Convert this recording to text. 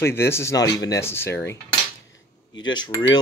This is not even necessary. You just really